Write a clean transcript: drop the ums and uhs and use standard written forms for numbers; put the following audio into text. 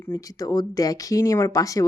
নিচ্ছি। তো ও দেখেইনি আমার পাশে।